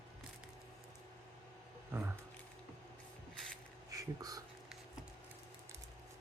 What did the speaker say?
А. Чікс.